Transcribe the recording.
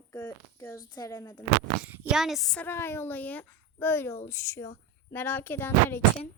Gösteremedim. Yani saray olayı böyle oluşuyor. Merak edenler için.